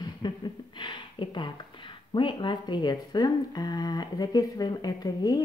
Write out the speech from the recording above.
Итак, мы вас приветствуем. Записываем это видео.